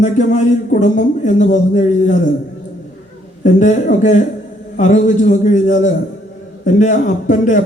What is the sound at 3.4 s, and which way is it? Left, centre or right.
A man's voice, left.